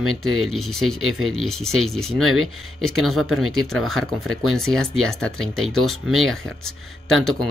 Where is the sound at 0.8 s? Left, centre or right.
Right.